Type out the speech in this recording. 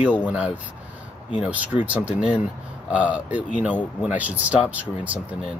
When I've, you know, screwed something in, you know, when I should stop screwing something in.